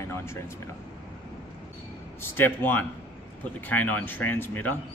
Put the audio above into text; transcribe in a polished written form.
K9 transmitter. Step 1, put the K9 transmitter